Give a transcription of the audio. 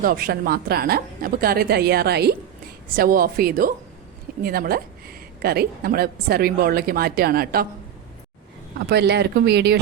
Option മാത്രമാണ്. അപ്പോൾ കറി തയ്യാറായി. സ്റ്റവ് ഓഫ് ചെയ്തു. ഇനി നമ്മൾ കറി നമ്മൾ സെർവിങ് ബൗളിലേക്ക് മാറ്റുകയാണ് കേട്ടോ. അപ്പോൾ എല്ലാവർക്കും വീഡിയോ.